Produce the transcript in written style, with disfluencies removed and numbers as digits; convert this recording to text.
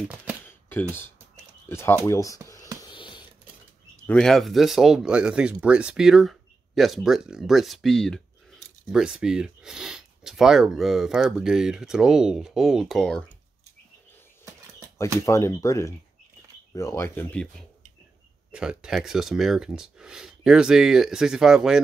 Because it's Hot Wheels. And we have this old, I think it's Brit Speeder. Yes, Brit Speed. Brit Speed. It's a fire brigade. It's an old, old car. Like you find in Britain. We don't like them people. Try to tax us Americans. Here's a 65 Land